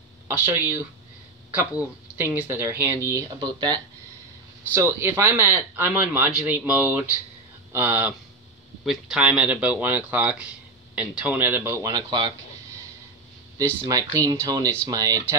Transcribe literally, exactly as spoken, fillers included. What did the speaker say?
I'll show you a couple of things that are handy about that. So if I'm at, I'm on modulate mode, uh, with time at about one o'clock and tone at about one o'clock. This is my clean tone, it's my test.